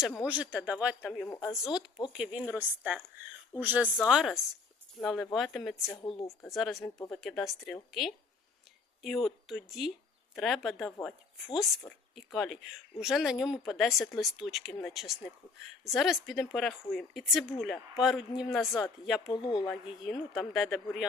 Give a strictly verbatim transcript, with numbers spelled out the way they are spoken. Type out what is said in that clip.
Можете давати там йому азот, поки він росте. Уже зараз наливатиметься головка. Зараз він повикидає стрілки, і от тоді треба давати фосфор і калій. Уже на ньому по десять листочків на часнику. Зараз підемо порахуємо. І цибуля. Пару днів назад я полола її, ну там де де бур'ян.